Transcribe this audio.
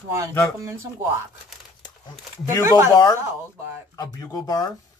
Want to dip them in some guac. Bugle bar. Themselves, but A bugle bar.